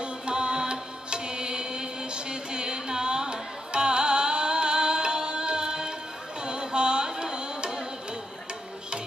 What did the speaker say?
তোমার শেষ যে না পায়, প্রহর হলো।